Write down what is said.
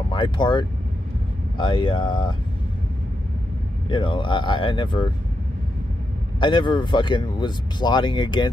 On my part, I never fucking was plotting against.